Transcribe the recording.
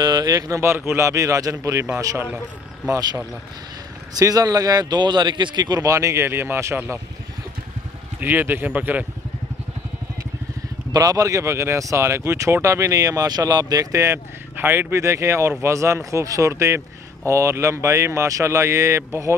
एक नंबर गुलाबी राजनपुरी माशाल्लाह माशाल्लाह। सीज़न लगा है 2021 की कुर्बानी के लिए माशाल्लाह। ये देखें बकरे बराबर के बकरे हैं सारे, कोई छोटा भी नहीं है माशाल्लाह। आप देखते हैं हाइट भी देखें और वज़न, खूबसूरती और लंबाई माशाल्लाह। ये बहुत।